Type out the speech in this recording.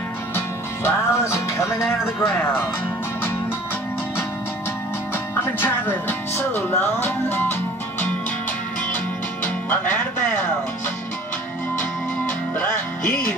Flowers are coming out of the ground. I've been traveling so long, I'm out of bounds. But I hear you.